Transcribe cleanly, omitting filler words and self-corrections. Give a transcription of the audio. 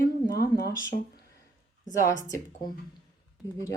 На нашу застібку.